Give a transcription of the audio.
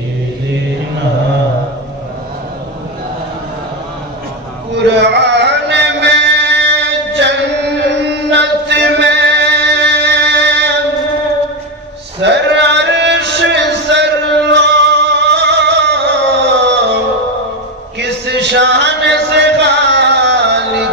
कुरान में जन्नत में सर अर्श सर लो किस शान से।